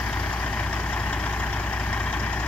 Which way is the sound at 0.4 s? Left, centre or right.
Left.